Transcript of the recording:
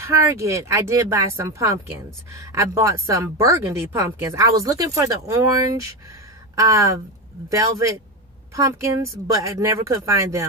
Target, I did buy some pumpkins. I bought some burgundy pumpkins. I was looking for the orange velvet pumpkins, but I never could find them.